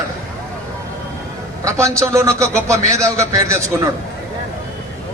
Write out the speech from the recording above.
ప్రపంచంలోని ఒక గొప్ప మేధావిగా పేరు తెచ్చుకున్నాడు.